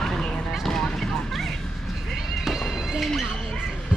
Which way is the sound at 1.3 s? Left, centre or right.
Centre.